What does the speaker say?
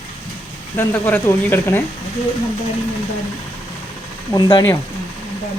ഇതെന്താ കുറേ തൂങ്ങി കിടക്കണേ? അത് മുന്താണി. മുന്താണിയോ? മുന്താണി.